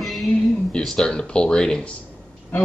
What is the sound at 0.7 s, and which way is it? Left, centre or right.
Speech, centre.